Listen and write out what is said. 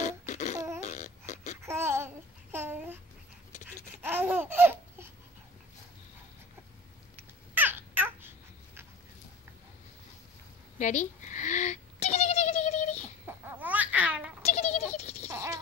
Ready?